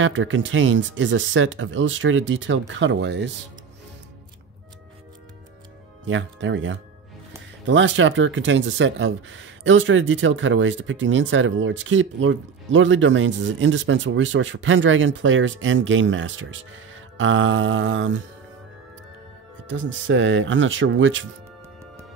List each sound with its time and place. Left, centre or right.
0.0 s speech: right
6.0 s speech: right
19.7 s speech: right